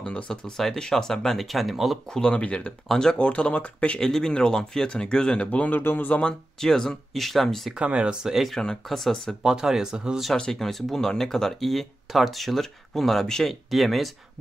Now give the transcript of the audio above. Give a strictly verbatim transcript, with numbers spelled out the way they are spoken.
Bandında satılsaydı şahsen ben de kendim alıp kullanabilirdim. Ancak ortalama kırk beş elli bin lira olan fiyatını göz önünde bulundurduğumuz zaman cihazın işlemcisi, kamerası, ekranı, kasası, bataryası, hızlı şarj teknolojisi bunlar ne kadar iyi tartışılır. Bunlara bir şey diyemeyiz.